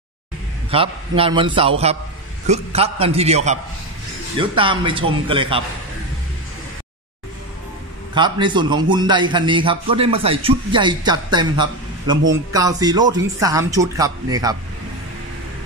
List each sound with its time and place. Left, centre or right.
0.7 s a man's voice: centre
8.1 s a man's voice: centre